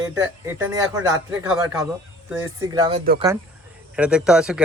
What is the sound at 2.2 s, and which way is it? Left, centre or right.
Speech, centre.